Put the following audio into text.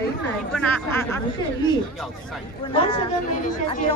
美满，心想事成顺利。Once again, ladies and gentlemen.